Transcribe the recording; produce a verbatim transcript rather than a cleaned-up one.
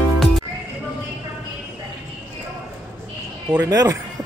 Foreigner.